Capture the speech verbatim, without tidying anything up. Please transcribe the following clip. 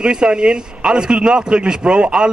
Grüße an ihn. Alles Gute nachträglich, Bro. Alles.